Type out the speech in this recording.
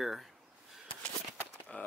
Here.